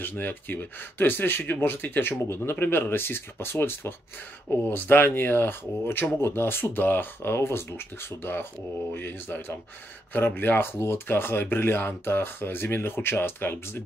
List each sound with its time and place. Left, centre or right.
0.0 s speech: left